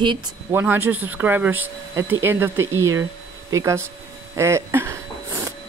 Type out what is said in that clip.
Hit 100 subscribers at the end of the year because.